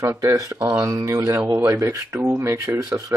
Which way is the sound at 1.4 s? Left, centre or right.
Right.